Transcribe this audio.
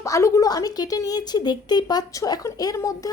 আলুগুলো আমি কেটে নিয়েছি, দেখতেই পাচ্ছ। এখন এর মধ্যে